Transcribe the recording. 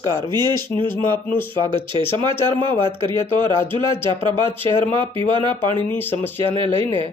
નમસ્કાર, વીએસ ન્યૂઝમાં આપનું સ્વાગત છે. સમાચારમાં વાત કરીએ તો રાજુલા જાફરાબાદ શહેરમાં પીવાના પાણીની સમસ્યાને લઈને.